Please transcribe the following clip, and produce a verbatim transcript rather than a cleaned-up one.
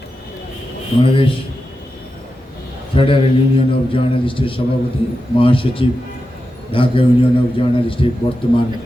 Bangladesh federal union of জার্নালিস্টের সভাপতি, মহাসচিব, Dhaka union of জার্নালিস্টের বর্তমান।